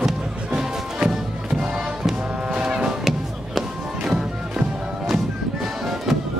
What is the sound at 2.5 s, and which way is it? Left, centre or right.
Music, right.